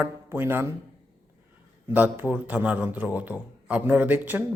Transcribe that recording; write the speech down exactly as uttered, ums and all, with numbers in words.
পৈনান, দাদপুর থানার অন্তর্গত। আপনারা দেখছেন।